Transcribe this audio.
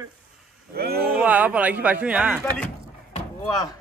ဝါ ပလီၤခံဖးဆူညါ.